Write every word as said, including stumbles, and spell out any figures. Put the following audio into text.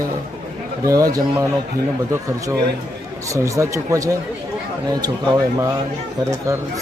રહેવા જમવાનો, ફીનો બધો ખર્ચો સંસ્થા ચૂકવે છે અને છોકરાઓ એમાં ખરેખર.